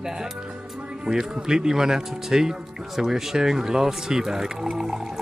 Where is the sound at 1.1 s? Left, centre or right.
Centre.